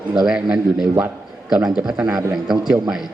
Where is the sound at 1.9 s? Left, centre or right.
Centre.